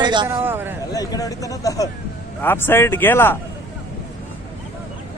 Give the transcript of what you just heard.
Of side ಗೇಲ.